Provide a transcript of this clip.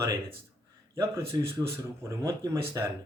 Тваринництва. Я працюю слюсарем у ремонтній майстерні.